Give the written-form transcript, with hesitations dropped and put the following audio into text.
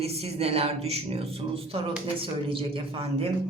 Siz neler düşünüyorsunuz? Tarot ne söyleyecek efendim?